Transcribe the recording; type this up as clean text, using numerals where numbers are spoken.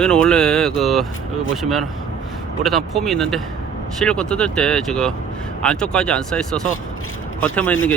여기는 원래 여기 보시면 우레탄 폼이 있는데 실리콘 뜯을 때 지금 안쪽까지 안 쌓여 있어서 겉에만 있는 게.